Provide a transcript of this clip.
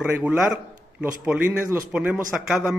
Regular, los polines los ponemos a cada